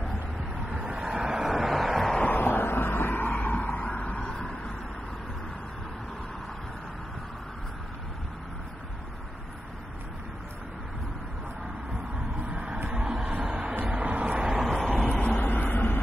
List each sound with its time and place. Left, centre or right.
0.7 s vehicle: centre
2.3 s vehicle: left
4.3 s vehicle: centre
12.4 s a sound: right
12.9 s a sound: centre
13.3 s a sound: right
13.8 s music: right
14.4 s vehicle: centre
15.0 s vehicle: left
15.4 s vehicle: left